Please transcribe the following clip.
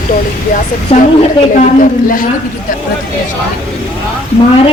ടോളി വ്യാസ സമൂഹത്തെ വിദ്യാപീഠത്തിലെ വിദ്യാർത്ഥി ലഹരി വിരുദ്ധ പ്രതിജ്ഞ ചൊല്ലി.